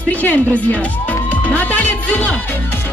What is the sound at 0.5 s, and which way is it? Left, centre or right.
Music, left.